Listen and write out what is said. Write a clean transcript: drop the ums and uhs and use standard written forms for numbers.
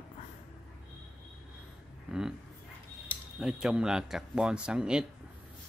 Nói chung là carbon sắn ít.